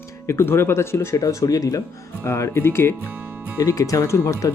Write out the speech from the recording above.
একটু ধনে পাতা ছিল সেটাও ছড়িয়ে দিলাম। আর এদিকে এদিকে চানাচুর ভর্তার।